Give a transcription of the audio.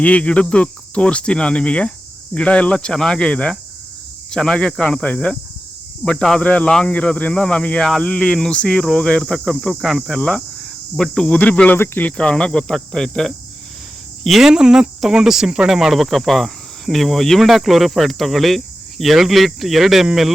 ಈ ಗಿಡದ್ದು ತೋರಿಸ್ತೀನಿ ನಾನು ನಿಮಗೆ. ಗಿಡ ಎಲ್ಲ ಚೆನ್ನಾಗೇ ಇದೆ, ಚೆನ್ನಾಗೇ ಕಾಣ್ತಾ ಇದೆ. ಬಟ್ ಆದರೆ ಲಾಂಗ್ ಇರೋದ್ರಿಂದ ನಮಗೆ ಅಲ್ಲಿ ನುಸಿ ರೋಗ ಇರ್ತಕ್ಕಂಥದ್ದು ಕಾಣ್ತಾ ಇಲ್ಲ. ಬಟ್ ಉದುರಿ ಬೀಳೋದಕ್ಕೆ ಇಲ್ಲಿ ಕಾರಣ ಗೊತ್ತಾಗ್ತೈತೆ. ಏನನ್ನ ತಗೊಂಡು ಸಿಂಪಡಣೆ ಮಾಡ್ಬೇಕಪ್ಪ ನೀವು? ಇಮಿಡಾಕ್ಲೋರಿಫೈಡ್ ತಗೊಳ್ಳಿ, 2 ml.